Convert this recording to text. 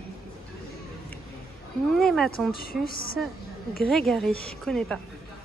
Nematanthus gregari, connais pas.